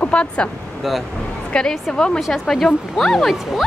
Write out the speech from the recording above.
Купаться? Да. Скорее всего, мы сейчас пойдем плавать.